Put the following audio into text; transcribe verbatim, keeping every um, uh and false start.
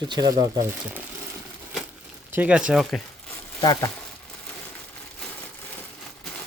ছেঁড়া দরকার হচ্ছে। ঠিক আছে, ওকে, টাটা।